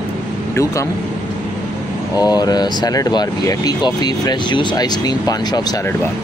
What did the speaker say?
Do come. और salad बार भी है, tea coffee fresh juice ice cream paan shop salad bar.